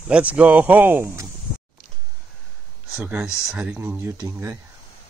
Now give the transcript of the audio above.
Let's go home. So guys, sarik ni duty hingke.